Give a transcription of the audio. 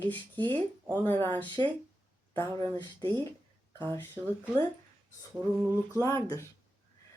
İlişkiyi onaran şey davranış değil, karşılıklı sorumluluklardır.